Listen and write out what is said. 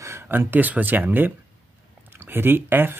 अनि त्यसपछि हामीले फेरि एफ।